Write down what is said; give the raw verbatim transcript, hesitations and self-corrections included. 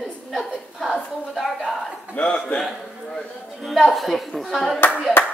There's nothing possible with our God. Nothing. Nothing. Hallelujah.